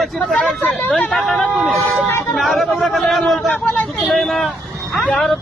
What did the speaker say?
दंड टाका ना तुम्ही. तुम्ही आरोप कसं काय बोलता? चुकलंय ना ते आरोप.